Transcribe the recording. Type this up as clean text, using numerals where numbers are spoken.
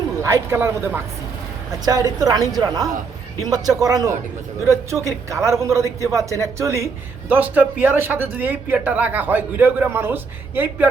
Light colour মধ্যে মাখছি। আচ্ছা, এটা তো রানিং জোড়া না? হ্যাঁ। ডিম বাচ্চা করানো। হ্যাঁ, ডিম বাচ্চা। দুটো চোখের কালার বন্ধুরা দেখতে পাচ্ছেন। অ্যাকচুয়ালি 10টা পেয়ারের সাথে যদি এই পেয়ারটা রাখা হয়, ঘুরে ঘুরে মানুষ এই পেয়ার।